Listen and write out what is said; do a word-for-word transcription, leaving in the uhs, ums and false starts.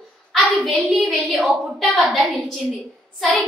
అది వెళ్ళి వెళ్ళి ఓ పుట్ట వద్ద నిలిచింది. సరి.